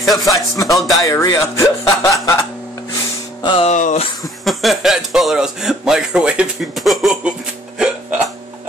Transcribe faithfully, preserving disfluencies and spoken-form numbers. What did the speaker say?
If I smell diarrhea. Oh, I told her I was microwaving poop.